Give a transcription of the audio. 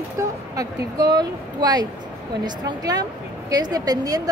Active Gold, White o en Strong Clamp, que es dependiendo.